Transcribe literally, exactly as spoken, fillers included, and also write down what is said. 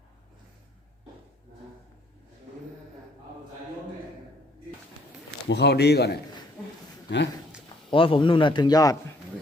หัวเข้าดีก่อนเนี่ย นะ โอ้ยผมนู่นน่ะถึงยอด